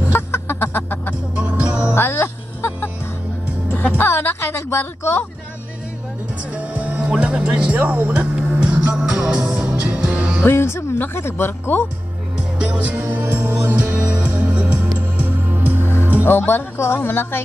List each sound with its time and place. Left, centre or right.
0.1 s a sound: left
1.3 s music: right
1.9 s music: left
4.0 s a woman's voice: left
6.5 s music: right
7.8 s speech: right
8.4 s music: right
9.4 s music: right
10.4 s speech: left
12.5 s music: right
15.0 s music: right
15.8 s music: left
16.3 s speech: left